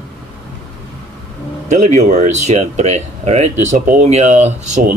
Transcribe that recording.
Televiewers, syempre. Alright, isa pong SONA.